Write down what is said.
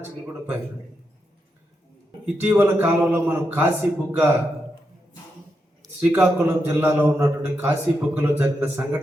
చిగురుపై ఇటీవల కాలంలో మనం కాశీబుగ్గ, శ్రీకాకుళం జిల్లాలో ఉన్నటువంటి కాశీబుగ్గలో జరిగిన సంఘటన.